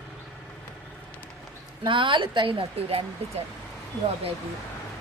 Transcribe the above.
4 തൈ നട്ടു, 2 ഗ്രോ ബാഗിൽ.